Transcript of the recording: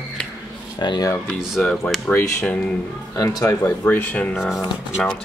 And you have these anti-vibration mounting.